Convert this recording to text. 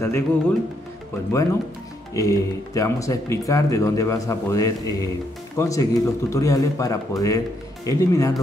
De Google, pues bueno, te vamos a explicar de dónde vas a poder conseguir los tutoriales para poder eliminar.